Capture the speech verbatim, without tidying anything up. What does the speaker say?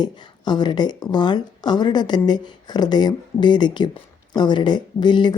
അവരുടെ വാൾ അവരുടെ തന്നെ ഹൃദയം ഭേദിക്കും. അവരുടെ വില്ലുകൾ.